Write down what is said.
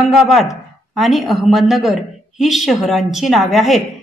औरंगाबाद आणि अहमदनगर ही शहरांची नावे आहेत.